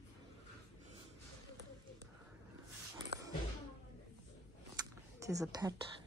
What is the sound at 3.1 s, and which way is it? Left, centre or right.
Music, right.